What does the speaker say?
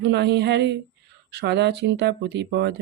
নাহি হ্যারে, সদা চিন্তা প্রতিপদ।